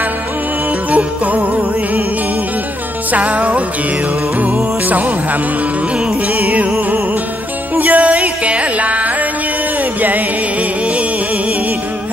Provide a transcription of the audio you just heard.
Cúc côi sao chiều sóng hầm hiu với kẻ lạ như vậy.